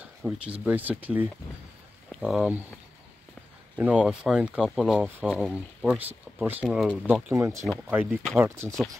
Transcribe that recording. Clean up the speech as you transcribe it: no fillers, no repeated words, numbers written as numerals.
which is basically, you know, I find a couple of personal documents, you know, ID cards and so